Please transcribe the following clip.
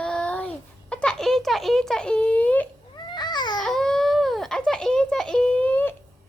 ยอาจารย์อีจะอีจะอี เอออาจารย์อีจะอี